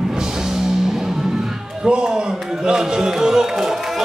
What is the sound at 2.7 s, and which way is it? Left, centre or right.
Music, centre.